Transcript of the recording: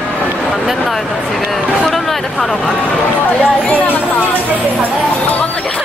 안 된다 해서 지금 후름라이드 타러 가요. 깜짝이야.